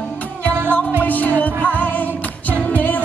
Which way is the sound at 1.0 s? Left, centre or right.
Left.